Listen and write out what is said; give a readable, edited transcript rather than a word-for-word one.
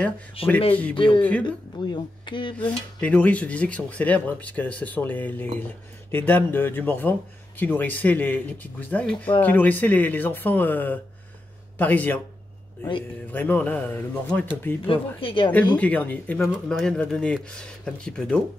On met les petits bouillons cubes. Bouillon cubes. Les nourrices, je disais qu'ils sont célèbres, hein, puisque ce sont les dames du Morvan qui nourrissaient les petites gousses d'ail, oui, qui nourrissaient les enfants parisiens. Oui. Et vraiment, là, le Morvan est un pays pauvre. Le bouquet garni. Et le bouquet garni. Et Marianne va donner un petit peu d'eau.